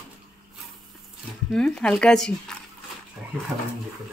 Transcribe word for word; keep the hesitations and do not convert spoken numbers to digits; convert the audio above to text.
ହୁଁ, ହାଲକା ଅଛି।